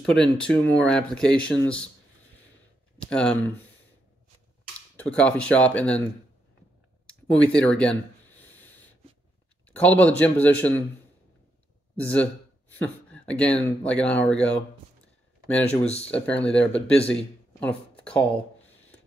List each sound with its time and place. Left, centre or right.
0.0 s speech: centre
3.0 s speech: centre
4.9 s speech: centre
7.1 s a sound: centre
9.7 s speech: centre
12.0 s speech: centre
15.8 s speech: left
16.1 s speech: centre
17.1 s a sound: centre